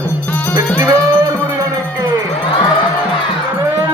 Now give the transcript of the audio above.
வெற்றிவேல் முருகனுக்கு.